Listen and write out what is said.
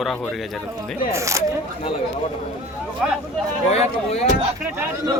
హోరాహోరీగా జరుగుతుంది.